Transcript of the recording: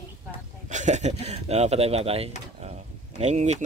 Patay-patay. Ngayong week.